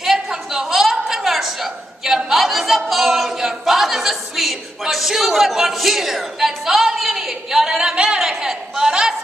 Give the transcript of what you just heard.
Here comes the whole commercial. Your mother's a Pole, your father's a Swede, but you were born here. That's all you need. You're an American. But us